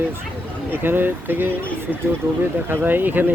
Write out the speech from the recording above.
এখানে থেকে সূর্য ডুবে দেখা যায় এখানে।